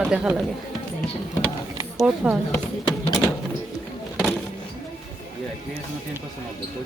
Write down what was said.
দেখা লাগে। 4 pound. Yeah, clear 10% off.